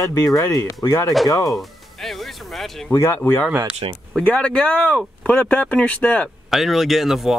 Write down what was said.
Be ready. We gotta go. Hey, we are matching. We are matching. We gotta go. Put a pep in your step. I didn't really get in the vlog.